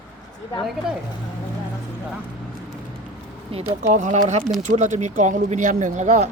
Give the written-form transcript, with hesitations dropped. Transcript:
สีดำ อะไรก็ได้ครับ อะไรก็ได้ครับสีดำ นี่ตัวกรองของเรานะครับหนึ่งชุดเราจะมีกรองอลูมิเนียมหนึ่งแล้วก็